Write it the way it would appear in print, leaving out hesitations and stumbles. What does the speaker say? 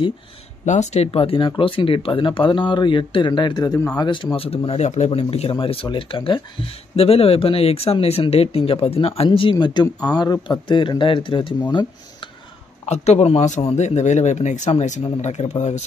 Last date பார்த்தீங்கன்னா, closing date பார்த்தீங்கன்னா 16/8/2023 August மாதத்துக்கு முன்னாடி அப்ளை பண்ணி முடிக்கிற மாதிரி சொல்லியிருக்காங்க. இந்த வேலை வாய்ப்பான எக்ஸாமினேஷன் டேட் நீங்கள் பார்த்தீங்கன்னா 5 மற்றும் 6/10/2023 அக்டோபர் மாதம் வந்து இந்த வேலை வாய்ப்பான எக்ஸாமினேஷன் வந்து நடக்கிறப்பதாக.